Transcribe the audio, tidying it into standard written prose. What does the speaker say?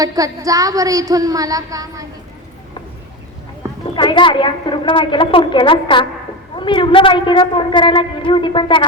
खटखट. जा बरं इथून, मला काम आहे. काय गं आर्या, तू रुग्णवाहिकेला फोन केलास का? हो, मी रुग्णवाहिकेला फोन करायला गेली होती, पण त्या.